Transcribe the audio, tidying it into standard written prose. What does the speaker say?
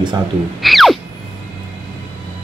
Satu.